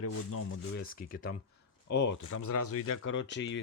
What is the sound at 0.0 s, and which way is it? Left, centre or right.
Speech, left.